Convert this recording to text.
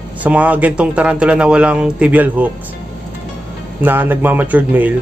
Sa mga gantong tarantula na walang tibial hooks na nagmamatured male,